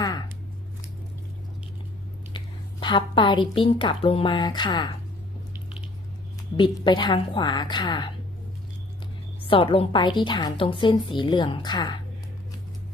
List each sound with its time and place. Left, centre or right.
2.8 s a woman's voice: centre
6.6 s a woman's voice: centre
9.5 s a woman's voice: centre